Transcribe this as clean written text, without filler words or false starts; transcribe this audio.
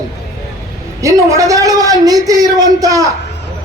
ಇನ್ನು ಒಡೆದಾಳುವ ನೀತಿ ಇರುವಂತ.